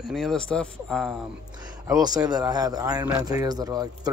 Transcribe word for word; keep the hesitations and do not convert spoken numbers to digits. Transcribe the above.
Any of this stuff. Um, I will say that I have Iron Man figures that are like